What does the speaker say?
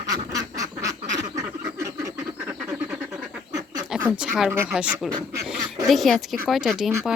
এখন ছাড়বো হাঁসগুলো, দেখি আজকে কয়টা ডিম।